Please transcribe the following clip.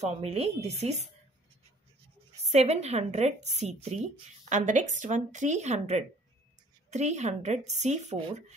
Formulae, this is 700 C3, and the next one 300 C4.